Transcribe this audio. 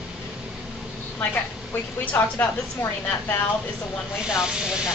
Like we talked about this morning, that valve is a one-way valve, so when that